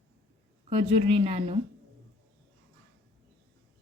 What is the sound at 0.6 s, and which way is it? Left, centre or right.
Speech, right.